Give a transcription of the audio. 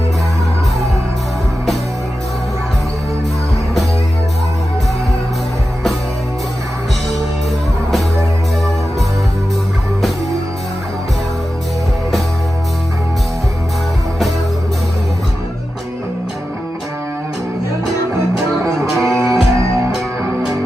You're never gonna be.